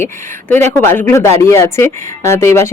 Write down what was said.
তো এই দেখো বাসগুলো দাঁড়িয়ে আছে। তো এই বাসে।